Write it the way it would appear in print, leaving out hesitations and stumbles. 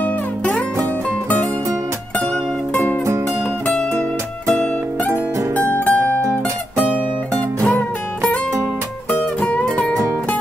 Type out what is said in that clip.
(no speech)